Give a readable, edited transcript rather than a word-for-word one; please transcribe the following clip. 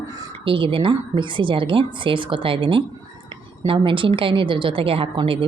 ಈಗ ಇದನ್ನು ಮಿಕ್ಸಿ ಜಾರ್ಗೆ ಸೇರಿಸ್ಕೊತಾ ಇದ್ದೀನಿ. ನಾವು ಮೆಣಸಿನ್ಕಾಯಿನ ಇದ್ರ ಜೊತೆಗೆ ಹಾಕ್ಕೊಂಡಿದ್ದೀವಿ.